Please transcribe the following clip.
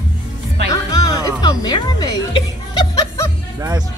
Spicy. It's gonna marinate. That's